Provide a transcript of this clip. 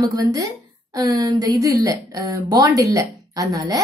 நமக்கு வந்து இந்த இது இல்ல, பாண்ட் இல்ல. அதனால.